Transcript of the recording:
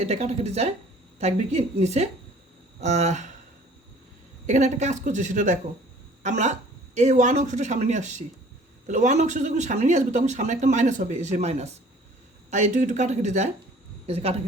এটা কাটাকাটি যায়, থাকবে কি নিচে। এখানে একটা কাজ করছে, সেটা দেখো, আমরা এই ওয়ান অংশটা সামনে নিয়ে আসছি। তাহলে ওয়ান অংশ যখন সামনে নিয়ে আসবো, তখন সামনে একটা মাইনাস হবে, এসে মাইনাস, আর একটু একটু কাটাকাটি যায়, এসে কাটাকাটি।